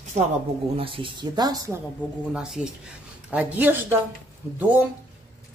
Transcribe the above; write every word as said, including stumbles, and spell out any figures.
Слава Богу, у нас есть еда, слава Богу, у нас есть одежда, дом.